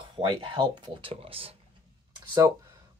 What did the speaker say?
Quite helpful to us. So